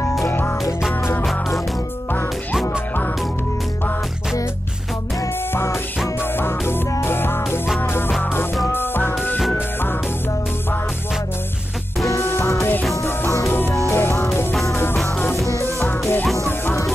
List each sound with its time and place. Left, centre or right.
5.5 s music: left
12.0 s music: left
12.3 s music: left
13.3 s music: left
13.8 s music: left